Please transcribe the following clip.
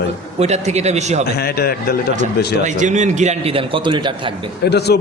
ওইটার থেকে এটা বেশি হবে? হ্যাঁ, এটা 1-1.5 লিটার দুধ বেশি আছে। ভাই জেনুইন গ্যারান্টি দেন কত লিটার থাকবে? এটা।